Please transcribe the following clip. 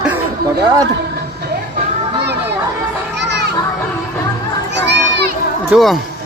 ભગત. જુઓ.